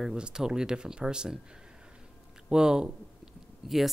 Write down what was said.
Was a totally different person. Well, yes.